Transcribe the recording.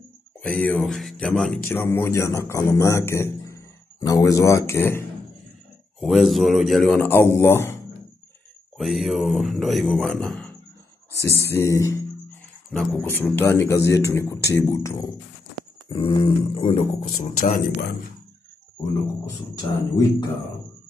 Kwa hiyo jamani, kila mmoja na kalama yake na uwezo wake, uwezo uliojaliwa na Allah. Kwa hiyo ndio hivyo bwana, sisi na Kuku Sultani kazi yetu ni kutibu tu. Huyu ndo Kuku Sultani bwana, huyu ndo Kuku Sultani wika.